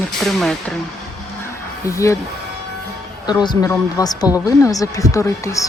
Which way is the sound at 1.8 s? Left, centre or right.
Centre.